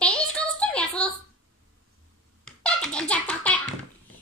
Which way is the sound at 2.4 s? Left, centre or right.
Centre.